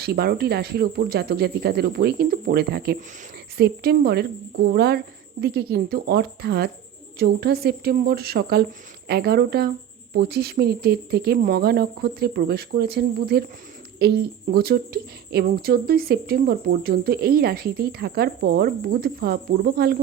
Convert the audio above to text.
12টি রাশির ওপর জাতক জাতিকাদের ওপরেই কিন্তু পড়ে থাকে। সেপ্টেম্বরের গোড়ার দিকে কিন্তু, অর্থাৎ 4 সেপ্টেম্বর সকাল 11টা 25 মিনিটের থেকে মঘা নক্ষত্রে প্রবেশ করেছেন বুধের এই গোচরটি এবং 14ই সেপ্টেম্বর পর্যন্ত এই রাশিতেই থাকার পর বুধ পূর্ব ফাল্গুন।